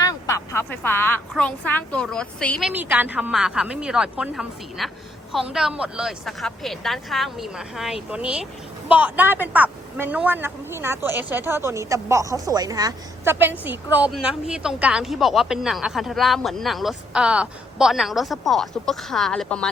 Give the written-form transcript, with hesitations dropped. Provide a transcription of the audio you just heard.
างปรับพับไฟฟ้า โครงสร้างตัวรถสีไม่มีการทำมาค่ะ ไม่มีรอยพ่นทำสีนะ ของเดิมหมดเลย scuff plate ด้านข้างมีมาให้ ตัวนี้เบาะได้เป็นปรับ manual นะคุณพี่นะตัว S Leather ตัวนี้แต่เบาะเขาสวยนะคะ จะเป็นสีกรมนะคุณพี่ตรงกลางที่บอกว่าเป็นหนัง Alcantara เหมือนหนังรถ เบาะหนังรถสปอร์ตซุปเปอร์คาร์อะไรประมาณ